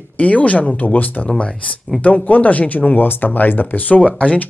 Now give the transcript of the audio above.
Eu já não tô gostando mais. Então, quando a gente não gosta mais da pessoa, a gente